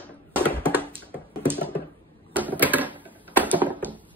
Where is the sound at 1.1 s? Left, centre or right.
Centre.